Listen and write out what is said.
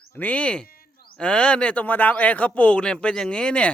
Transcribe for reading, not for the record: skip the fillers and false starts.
นี่ เออเนี่ยตรงมาดามแอนเขาปลูกเนี่ยเป็นอย่างนี้เนี่ย